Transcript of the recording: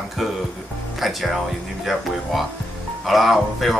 课看起来哦，眼睛比较不会花。好啦，我们废话。